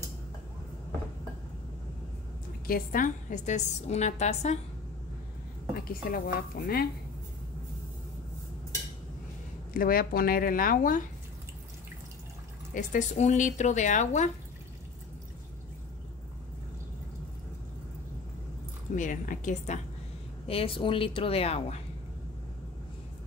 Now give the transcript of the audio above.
Aquí está, esta es una taza. Aquí se la voy a poner. Le voy a poner el agua. Este es un litro de agua. Miren, aquí está. Es un litro de agua.